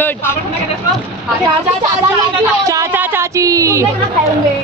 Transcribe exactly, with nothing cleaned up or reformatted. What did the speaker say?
चाचा चाची।